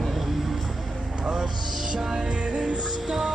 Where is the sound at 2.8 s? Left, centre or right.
Centre.